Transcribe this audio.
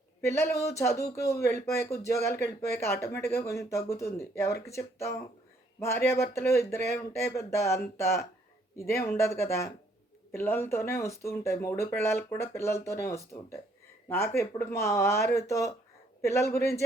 పిల్లలు చదువుకు వెళ్ళిపోయాక, ఉద్యోగాలకు వెళ్ళిపోయాక ఆటోమేటిక్గా కొంచెం తగ్గుతుంది. ఎవరికి చెప్తాం? భార్యాభర్తలు ఇద్దరే ఉంటే పెద్ద అంత ఇదే ఉండదు కదా. పిల్లలతోనే వస్తూ ఉంటాయి. మొగుడు పెళ్ళాలకు కూడా పిల్లలతోనే వస్తూ ఉంటాయి. నాకు ఎప్పుడు మా వారితో పిల్లల గురించి.